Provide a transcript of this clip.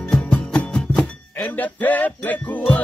Em đẹp thế Pleiku.